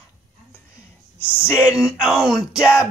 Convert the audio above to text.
Sitting on top.